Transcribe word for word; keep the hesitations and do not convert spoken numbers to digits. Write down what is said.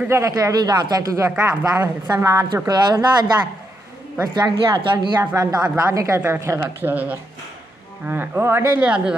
کیہڑی رات کہ گھر دا سامان چکیا نا ایداں، اوہ چنگیاں چنگیاں پنڈاں بنھ کے تے اوتھے رکھے آ۔ ہاں، اوہ نہیں لیاندی۔